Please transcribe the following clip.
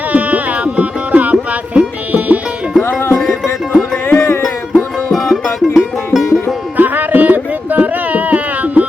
মনোরা পাখিটি, তাহারে ভেতরে বনুয়া পাখিটি, তাহারে ভিতরে।